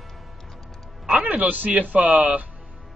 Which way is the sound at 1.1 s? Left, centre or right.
Right.